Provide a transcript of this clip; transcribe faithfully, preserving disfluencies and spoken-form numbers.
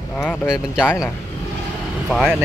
Đó, đây bên trái nè, bên phải anh.